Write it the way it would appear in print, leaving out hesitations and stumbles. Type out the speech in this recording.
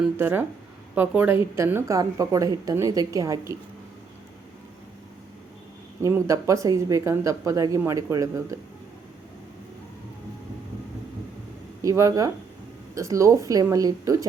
ನಂತರ ಪಕೋಡ ಹಿಟ್ಟನ್ನು, ಕಾರ್ನ್ ಪಕೋಡ ಹಿಟ್ಟನ್ನು ಇದಕ್ಕೆ ಹಾಕಿ. ನಿಮಗೆ ದಪ್ಪ ಸೈಜ್ ಬೇಕಂದ್ರೆ ದಪ್ಪದಾಗಿ ಮಾಡಿಕೊಳ್ಳಬಹುದು. ಇವಾಗ ಸ್ಲೋ ಫ್ಲೇಮಲ್ಲಿಟ್ಟು.